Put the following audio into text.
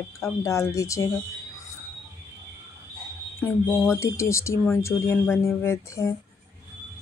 का आप डाल दीजिएगा। बहुत ही टेस्टी मंचूरियन बने हुए थे।